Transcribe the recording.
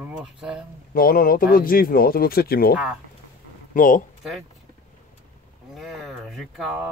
Mostem. No, to bylo dřív, no, to bylo předtím, no. A No. Teď mě říkal.